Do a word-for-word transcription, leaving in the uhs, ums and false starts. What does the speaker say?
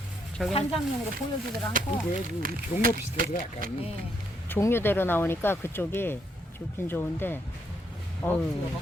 저기는 관상용으로 보여주질 않고. 뭐야, 그 우리 병로 비슷하더라 약간. 예. 종류대로 나오니까 그쪽이 좋긴 좋은데 어우.